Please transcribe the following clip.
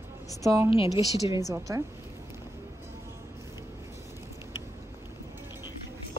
100, nie, 209 zł.